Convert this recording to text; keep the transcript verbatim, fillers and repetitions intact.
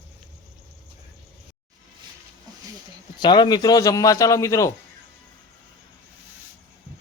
ચાલો મિત્રો, જમવા ચાલો મિત્રો.